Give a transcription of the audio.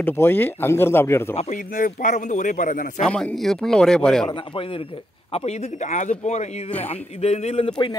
போய் அங்கேருந்து அப்படியே எடுத்துரும். அப்போ இந்த பாறை வந்து ஒரே பாறை தானே சார்? ஆமாம், இது ஃபுல்லாக ஒரே பாறையாக இருக்கும். அப்போ இது இருக்குது. அப்போ இதுக்கிட்ட அது போகிற இதில் இதுலேருந்து போய்.